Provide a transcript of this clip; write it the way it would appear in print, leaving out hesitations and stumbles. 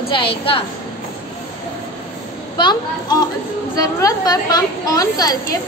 जाएगा। ज़रूरत पर पंप ऑन करके।